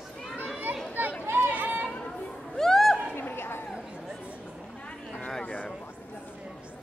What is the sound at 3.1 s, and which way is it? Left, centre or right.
Squeak, left.